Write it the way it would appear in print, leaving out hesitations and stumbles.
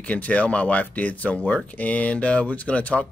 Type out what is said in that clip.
You can tell my wife did some work, and we're just going to talk.